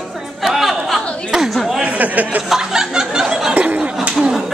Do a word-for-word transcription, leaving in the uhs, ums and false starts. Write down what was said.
Kyle, twenty.